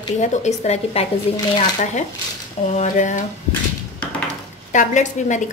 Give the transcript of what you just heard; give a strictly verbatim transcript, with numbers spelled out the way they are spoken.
है तो इस तरह की पैकेजिंग में आता है। और टैबलेट्स भी मैं दिखा।